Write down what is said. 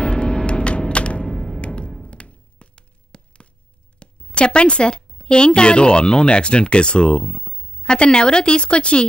చెప్పండి సార్, ఏం కావాలి? ఏదో unknown accident case. అతన్ని ఎవరో తీసుకొచ్చి.